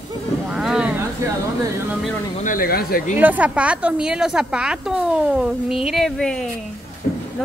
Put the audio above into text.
Wow. ¿Elegancia? ¿A dónde? Yo no miro ninguna elegancia aquí. Los zapatos, mire los zapatos. Mire, ve. Los